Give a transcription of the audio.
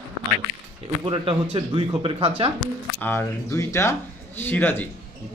আর উপরেরটা হচ্ছে দুই খোপের খাঁচা আর দুইটা সিরাজি।